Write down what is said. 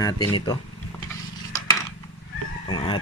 Natin ito. Itong